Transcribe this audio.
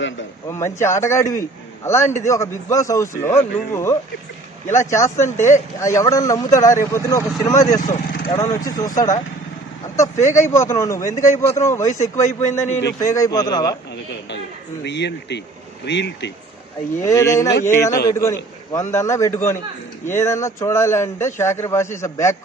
ఓ మంచి ఆటగాడివి. అలాంటిది ఒక big boss house లో నువ్వు ఇలా చేస్తుంటే ఎవడన్నా నమ్ముతాడా? రేపొద్దున ఒక సినిమా తీస్తావు, ఎవడన్నా వచ్చి చూస్తాడా? అంత ఫేక్ అయిపోతున్నావు నువ్వు. ఎందుకు అయిపోతున్నావు? వయసు ఎక్కువ అయిపోయిందని నువ్వు ఫేక్ అయిపోతున్నావా? రియల్టీ. ఏదైనా పెట్టుకొని, 100 అన్నా పెట్టుకొని ఏదన్నా చూడాలి అంటే శేఖర్ బాషా is back.